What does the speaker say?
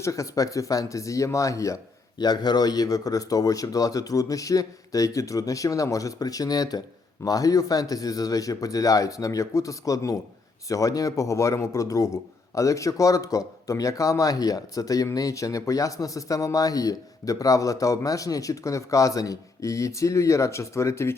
Аспектів фентезі є магія, як герої її використовують, щоб долати труднощі, та які труднощі вона може спричинити. Магію фентезі зазвичай поділяють на м'яку та складну. Сьогодні ми поговоримо про другу. Але якщо коротко, то м'яка магія — це таємнича, непоясна система магії, де правила та обмеження чітко не вказані, і її ціллю є радше створити